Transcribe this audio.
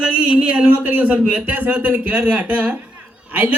ಇಲ್ಲಿ ಹೆಣ್ಮಕ್ಳಿಗೆ ಒಂದ್ ಸ್ವಲ್ಪ ವ್ಯತ್ಯಾಸ ಹೇಳ್ತೇನೆ ಕೇಳ್ರಿ ಆಟ. ಅಲ್ಲಿ.